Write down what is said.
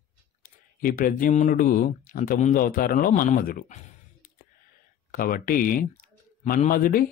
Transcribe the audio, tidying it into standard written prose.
ఈ ప్రద్యుమ్నుడు అంతకుముందు అవతారంలో మన్మధుడు కాబట్టి మన్మధుడి